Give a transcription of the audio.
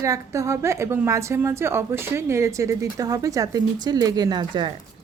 রাখতে হবে এবং মাঝে মাঝে অবশ্যই নেড়ে চেড়ে দিতে হবে যাতে নিচে লেগে না যায়।